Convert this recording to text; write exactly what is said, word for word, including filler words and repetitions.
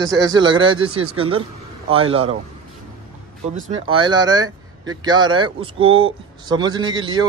जैसे ऐसे लग रहा है जैसे इसके अंदर ऑयल आ रहा हो। तो अब इसमें ऑयल आ रहा है या क्या आ रहा है उसको समझने के लिए।